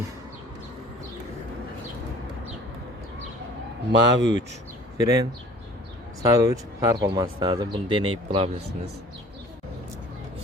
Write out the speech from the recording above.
Mavi uç fren, sarı uç park olması lazım. Bunu deneyip bulabilirsiniz.